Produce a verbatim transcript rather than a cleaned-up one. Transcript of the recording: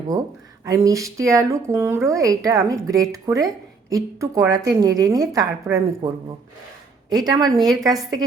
আর মিষ্টি আলু, কুমড়ো এইটা আমি গ্রেট করে একটু কড়াতে নেড়ে নিয়ে তারপরে আমি করব। এটা আমার মেয়ের কাছ থেকে।